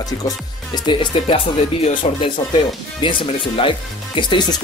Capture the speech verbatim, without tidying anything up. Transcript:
Chicos, este, este pedazo de vídeo del sorteo bien se merece un like, que estéis suscritos.